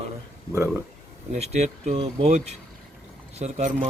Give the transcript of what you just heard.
અને સ્ટેટ બહુ જ સરકારમાં.